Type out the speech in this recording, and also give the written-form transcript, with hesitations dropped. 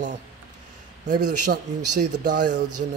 Maybe there's something you can see the diodes in